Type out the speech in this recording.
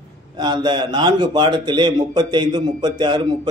அந்த 4 பாடத்திலே 35, 36,